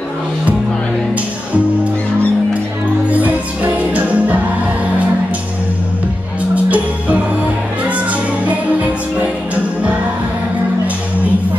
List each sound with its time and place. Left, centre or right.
3.1 s music: right
6.5 s music: right